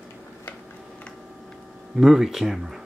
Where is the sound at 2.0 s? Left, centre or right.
Centre.